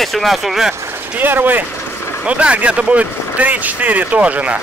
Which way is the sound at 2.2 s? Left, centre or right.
Centre.